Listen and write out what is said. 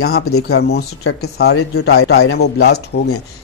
यहाँ पे देखो यार मॉन्स्टर ट्रक के सारे जो टायर हैं वो ब्लास्ट हो गए हैं।